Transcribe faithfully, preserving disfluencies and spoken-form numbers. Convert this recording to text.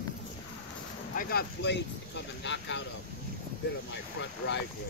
I got Blades to come and knock out a bit of my front driveway.